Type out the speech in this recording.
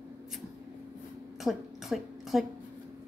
Click, click, click.